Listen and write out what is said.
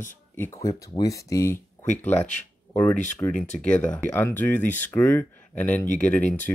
Equipped with the Quicklatch already screwed in together. You undo the screw and then you get it into